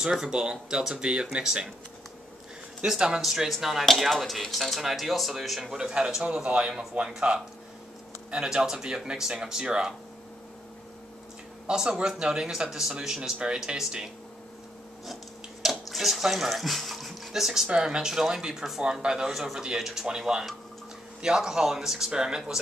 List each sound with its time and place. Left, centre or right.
0.0 s speech: centre
2.9 s speech: centre
11.6 s speech: centre
15.7 s speech: centre